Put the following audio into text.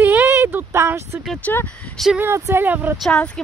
Ей, до там ще се кача, ще мина целия Врачански.